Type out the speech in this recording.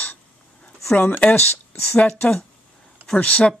From S theta for